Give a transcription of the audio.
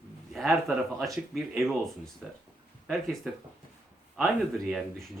Her tarafa açık bir evi olsun ister. Herkes de aynıdır yani düşünce.